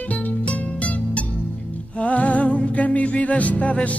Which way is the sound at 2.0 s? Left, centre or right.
Left.